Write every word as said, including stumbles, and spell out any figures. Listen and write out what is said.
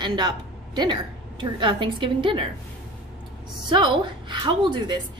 End up dinner, uh, Thanksgiving dinner. So how we'll do this.